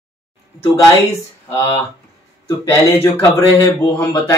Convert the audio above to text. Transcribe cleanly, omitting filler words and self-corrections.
तो गाइस तो पहले जो खबरें हैं वो हम बताएं।